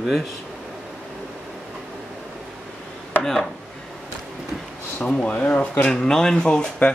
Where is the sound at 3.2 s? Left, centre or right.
Centre.